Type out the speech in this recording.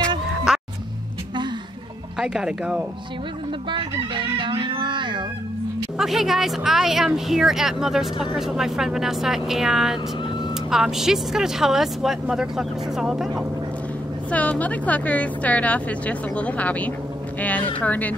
I gotta go. She was in the bargain bin down in Ohio. Okay guys, I am here at Mother's Cluckers with my friend Vanessa, and she's just gonna tell us what Mother Cluckers is all about. So Mother Cluckers started off as just a little hobby, and it turned into